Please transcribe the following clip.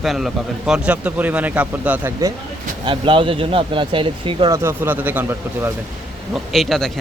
প্যানেলও পাবেন, পর্যাপ্ত পরিমাণে কাপড় দেওয়া থাকবে। আর ব্লাউজের জন্য আপনারা চাইলে থ্রি কোয়ার্টার অথবা ফুল হাতাতে কনভার্ট করতে পারবেন। এবং এইটা দেখেন।